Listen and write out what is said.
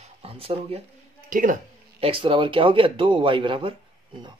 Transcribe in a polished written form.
Answer हो गया, ठीक है ना। x बराबर क्या हो गया 2, y बराबर 9।